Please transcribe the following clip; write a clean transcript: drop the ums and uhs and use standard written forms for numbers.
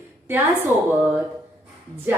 त्यासोबत.